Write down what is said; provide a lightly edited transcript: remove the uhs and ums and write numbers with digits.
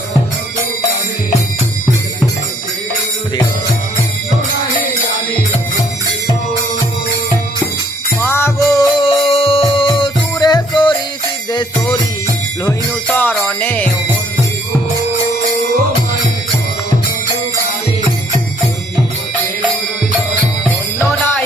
মাগো সুরেশ্বরী সিদ্ধেশ্বরী লইনু শরণে। অন্য নাই।